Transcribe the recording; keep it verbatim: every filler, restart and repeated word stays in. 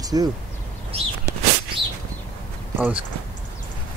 Side. I was.